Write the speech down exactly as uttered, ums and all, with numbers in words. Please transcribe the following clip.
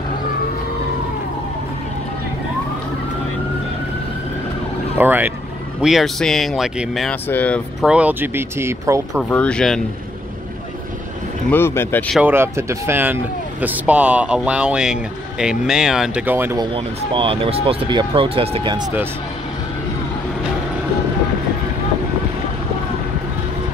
All right, we are seeing like a massive pro-L G B T, pro-perversion movement that showed up to defend the spa, allowing a man to go into a woman's spa, and there was supposed to be a protest against this.